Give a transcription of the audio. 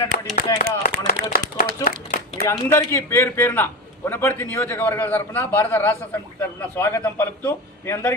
విషయంగా మనం ఈరోజు చెప్పుకోవచ్చు. మీ అందరికీ పేరు పేరున వనపర్తి నియోజకవర్గాల తరఫున, భారత రాష్ట్ర సమితి తరఫున స్వాగతం పలుకుతూ మీ అందరికీ.